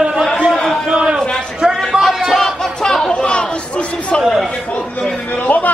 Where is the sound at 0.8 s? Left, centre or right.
Right.